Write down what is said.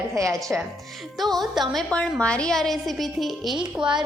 થયા છે. તો તમે પણ મારી આ રેસીપીથી એકવાર